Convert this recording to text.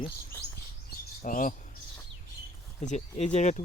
এই যে এই জায়গাটুকু।